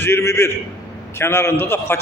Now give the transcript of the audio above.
121 kenarında da.